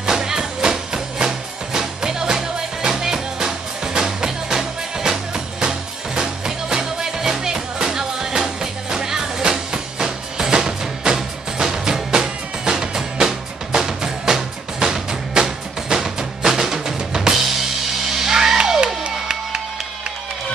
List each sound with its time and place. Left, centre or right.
0.0 s music: centre
19.0 s music: right